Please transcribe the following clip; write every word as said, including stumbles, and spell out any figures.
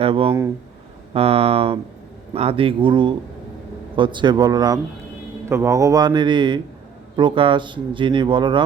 এবং আদি গুরু হচ্ছে বলরাম। তো ভগবানেরই প্রকাশ যিনি বলরাম।